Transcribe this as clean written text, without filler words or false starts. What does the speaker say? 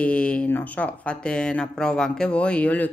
Non so, fate una prova anche voi, io li ho